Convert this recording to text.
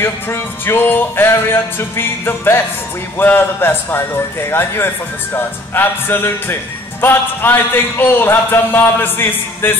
You have proved your area to be the best. We were the best, my Lord King. I knew it from the start. Absolutely. But I think all have done marvellously this.